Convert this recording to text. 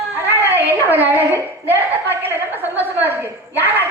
அதான் என்ன ஒரு அழகு. இந்த இடத்தை பார்க்கல ரொம்ப சந்தோஷமா இருக்கு. யாரா?